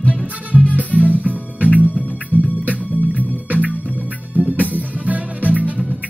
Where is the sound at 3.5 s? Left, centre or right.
Right.